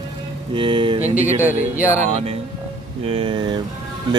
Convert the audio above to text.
ये इंडिकेटर है, ये हॉर्न है, ये।